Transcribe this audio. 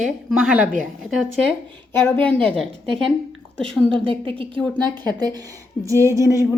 Mahalabia, এটা হচ্ছে Arabian dessert. দেখেন কত সুন্দর দেখতে, কি কিউট না খেতে। যে জিনিসগুলো।